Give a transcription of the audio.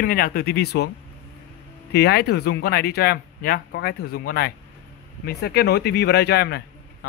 Nghe nhạc từ TV xuống thì hãy thử dùng con này đi cho em nhá. Có hãy thử dùng con này. Mình sẽ kết nối TV vào đây cho em này.